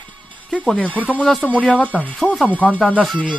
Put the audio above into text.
結構ね、これ友達と盛り上がったんで、操作も簡単だし、